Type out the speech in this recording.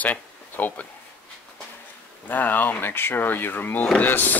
See, it's open. Now make sure you remove this.